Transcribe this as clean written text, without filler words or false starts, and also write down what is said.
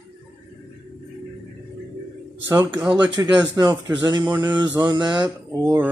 So I'll let you guys know if there's any more news on that or